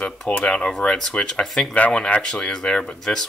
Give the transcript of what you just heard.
The pull down override switch. I think that one actually is there, but this